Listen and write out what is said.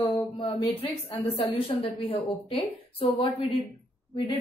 matrix and the solution that we have obtained. So what we did